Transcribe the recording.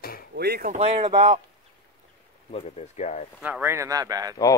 What are you complaining about? Look at this guy. It's not raining that bad. Oh.